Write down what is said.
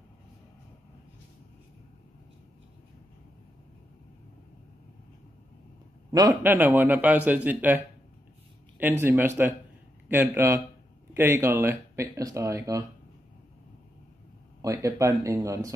No, tänä vuonna pääsee sitten ensimmäistä kertaa keikalle pitkästä aikaa. Oikein bändin kanssa.